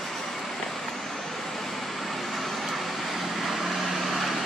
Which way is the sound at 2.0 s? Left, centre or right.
Centre.